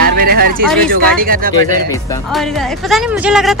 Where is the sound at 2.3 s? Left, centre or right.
Centre.